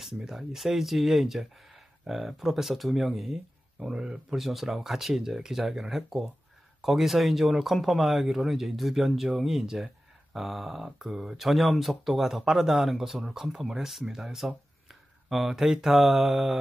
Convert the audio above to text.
있습니다. 이 세이지의 이제 professor 두 명이 오늘 보리스 존슨하고 같이 이제 기자회견을 했고, 거기서 이제 오늘 confirm하기로는 이제 new 변종이 이제 그 전염 속도가 더 빠르다는 것을 오늘 confirm을 했습니다. 그래서 데이터.